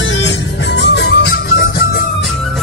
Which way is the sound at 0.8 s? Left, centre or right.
Left.